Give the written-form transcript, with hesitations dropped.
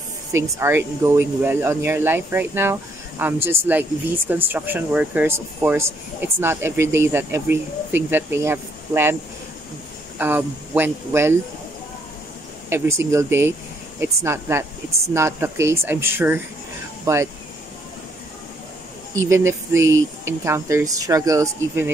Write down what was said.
things aren't going well on your life right now. Just like these construction workers, of course, it's not every day that everything that they have planned went well every single day. It's not the case, I'm sure. But even if they encounter struggles, even